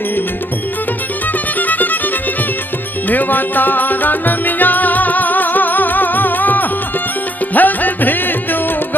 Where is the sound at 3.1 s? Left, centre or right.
Left.